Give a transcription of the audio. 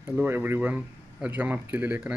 Hello everyone, आज हम आपके लिए लेकर आए।